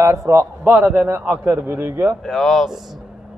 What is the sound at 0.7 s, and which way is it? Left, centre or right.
A man's voice, right.